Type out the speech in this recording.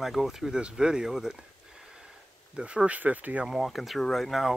I go through this video that the first 50 I'm walking through right now